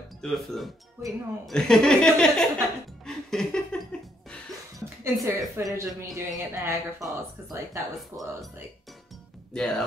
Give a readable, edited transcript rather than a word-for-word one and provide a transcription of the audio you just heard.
Do it for them. Wait, no. Insert footage of me doing it at Niagara Falls, because like that was cool. I was like, Yeah, that